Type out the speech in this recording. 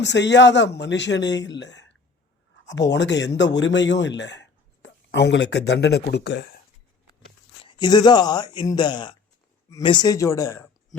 செய்யாத மனுஷனே இல்லை. அப்போ உனக்கு எந்த உரிமையும் இல்லை அவங்களுக்கு தண்டனை கொடுக்க. இதுதான் இந்த மெசேஜோட.